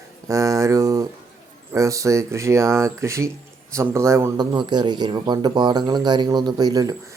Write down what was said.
ഒരു വ്യവസായ കൃഷി, ആ കൃഷി സമ്പ്രദായം ഉണ്ടെന്നുമൊക്കെ അറിയിക്കാൻ. ഇപ്പോൾ പണ്ട് പാടങ്ങളും കാര്യങ്ങളൊന്നും ഇപ്പോൾ ഇല്ലല്ലോ.